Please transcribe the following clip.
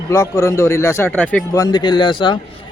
Block करून दवरिल्लें आसा, ट्रॅफिक बंद केल्लें आसा.